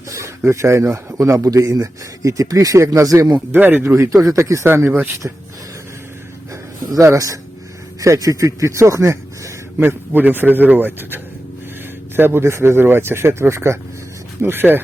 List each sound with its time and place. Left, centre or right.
0.1 s speech: right
0.9 s speech: right
3.5 s a man's voice: right
4.2 s speech: right
4.6 s a man's voice: right
7.0 s speech: right
9.7 s a man's voice: right
14.4 s a man's voice: right